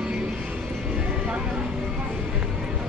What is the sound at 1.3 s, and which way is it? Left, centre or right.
Vehicle, right.